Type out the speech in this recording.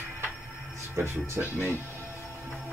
Special technique.